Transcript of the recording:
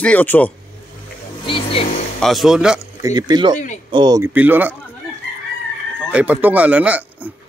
Ni 8. Aso na kay gipilo. Oh, gipilo na. Ay patunga lang na.